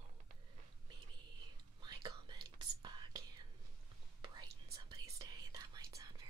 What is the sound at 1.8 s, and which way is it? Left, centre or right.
Whispering, centre.